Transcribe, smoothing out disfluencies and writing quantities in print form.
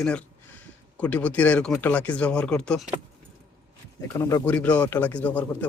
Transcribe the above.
দিনের কোটিপতিরা এরকম একটা লাগেজ ব্যবহার করতো, এখন আমরা গরিবরাও একটা লাগেজ ব্যবহার করতে।